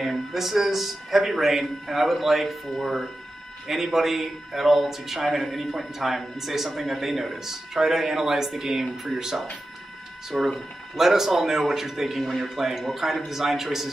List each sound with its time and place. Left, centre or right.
0.0 s speech: centre
3.6 s speech: centre; by 10.5 s right
11.0 s speech: centre